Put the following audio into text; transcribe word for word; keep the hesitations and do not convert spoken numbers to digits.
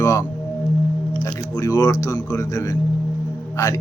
এবং তাকে পরিবর্তন করে দেবেন। আর।